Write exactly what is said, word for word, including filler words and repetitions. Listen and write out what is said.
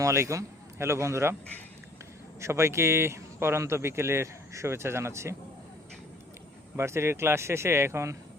আলাইকুম। হ্যালো বন্ধুরা, সবাইকে পরন্ত বিকেলের শুভেচ্ছা জানাচ্ছি। ভার্সিটির ক্লাস শেষে এখন।